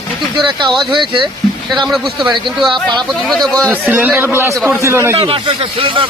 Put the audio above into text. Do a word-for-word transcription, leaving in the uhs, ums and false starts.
প্রচুর জোরে একটা আওয়াজ হয়েছে, সেটা আমরা বুঝতে পারি, কিন্তু আহ, পাড়া প্রতিবেশীদের সিলিন্ডার ব্লাস্ট করছিল নাকি? সিলিন্ডার।